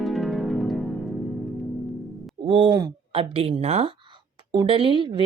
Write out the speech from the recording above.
ஓம் அப்படின்னா உடலில்.